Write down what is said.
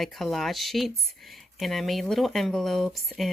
Like collage sheets, and I made little envelopes.